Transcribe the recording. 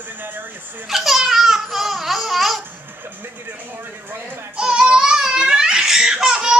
In that area, see him diminutive Oregon running back.